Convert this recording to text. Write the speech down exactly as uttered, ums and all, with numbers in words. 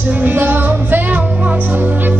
Love and want to love.